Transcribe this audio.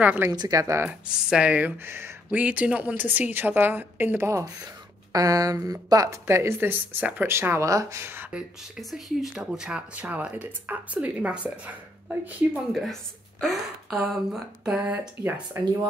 Traveling together, so we do not want to see each other in the bath. But there is this separate shower, which is a huge double shower. It is absolutely massive, like humongous. But yes, and you